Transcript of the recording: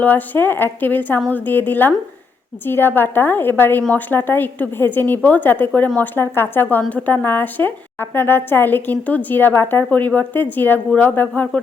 আসে। 1 টেবিল চামচ দিয়ে দিলাম জিরা বাটা। এবার এই মশলাটা একটু ভেজে নিব যাতে করে মশলার কাঁচা গন্ধটা না আসে। আপনারা চাইলে কিন্তু জিরা বাটার পরিবর্তে জিরা গুঁড়াও ব্যবহার করতে।